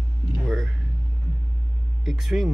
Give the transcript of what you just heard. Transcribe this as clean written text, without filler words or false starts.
Were extremely.